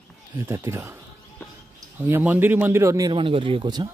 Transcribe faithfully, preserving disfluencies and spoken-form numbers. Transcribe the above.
यतातिर। अब यहाँ मन्दिर मन्दिरहरू निर्माण गरिएको छ।